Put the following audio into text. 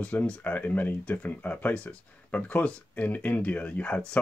Muslims in many different places. But because in India you had